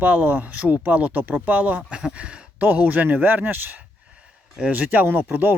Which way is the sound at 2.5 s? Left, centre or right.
Right.